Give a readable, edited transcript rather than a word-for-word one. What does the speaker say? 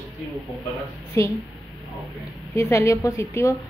Sí. Sí salió positivo.